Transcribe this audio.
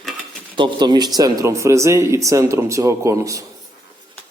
Тобто між центром фрези і центром цього конусу.